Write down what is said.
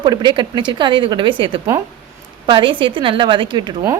பொடி பொடியாக கட் பண்ணி வச்சிருக்கேன், அதையும் இது கூடவே சேர்த்துப்போம். இப்போ அதையும் சேர்த்து நல்லா வதக்கி விட்டுடுவோம்.